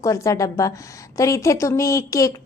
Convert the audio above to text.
कुकरचा डब्बा. तर इथे तुम्ही केक.